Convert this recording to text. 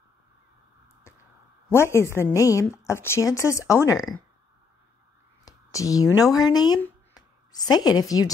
What is the name of Chance's owner? Do you know her name? Say it if you do.